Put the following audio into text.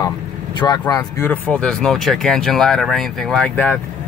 Truck runs beautiful. There's no check engine light or anything like that.